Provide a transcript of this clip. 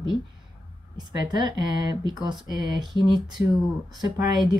It's better because he needs to separate.